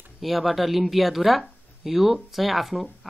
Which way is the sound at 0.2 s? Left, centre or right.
Centre.